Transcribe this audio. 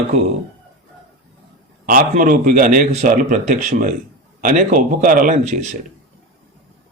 ఆత్మరూపిగా అనేక సార్లు ప్రత్యక్షమై అనేక ఉపకారాలు ఆయన చేశాడు.